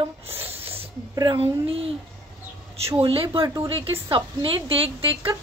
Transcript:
Brownie, chole bhature के सपने देख देख कर।